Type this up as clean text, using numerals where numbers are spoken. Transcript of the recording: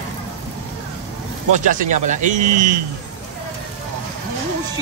Boss Justin nga pala. Eh! Oh,